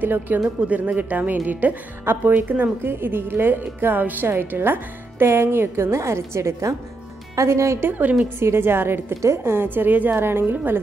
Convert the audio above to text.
ത്തിലൊക്കെ ഒന്ന് കുതിർന്ന് കിട്ടാൻ വേണ്ടിയിട്ട്. അപ്പോഴേക്കും നമുക്ക് ഇതിലേക്ക് ആവശ്യമായിട്ടുള്ള തേങ്ങയൊക്കെ ഒന്ന് അരച്ചെടുക്കാം. അതിനായിട്ട് ഒരു മിക്സിയുടെ ജാർ എടുത്തിട്ട്, ചെറിയ ജാറാണെങ്കിലും.